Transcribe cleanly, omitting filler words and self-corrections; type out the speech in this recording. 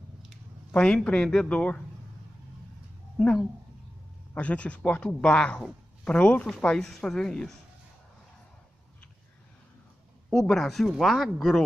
Para empreendedor. Não. A gente exporta o barro para outros países fazerem isso. O Brasil, o agro.